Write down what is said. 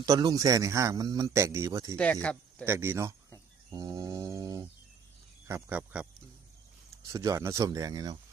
ตอนลุงแซ่นี่ฮากมันแตกดีป่ะที่ แตกครับ แตกดีเนาะ ครับ โอ้ ครับ ครับ ครับ สุดยอดเนาะ ส้มแดงนี่เนาะ